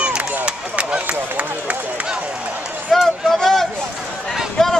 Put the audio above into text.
Watch out, don't hit that camera. Go, Thomas!